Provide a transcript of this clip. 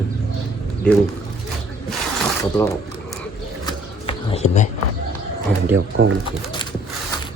ดึง รอบๆเห็นไหม เดี๋ยวกล้องไม่เห็น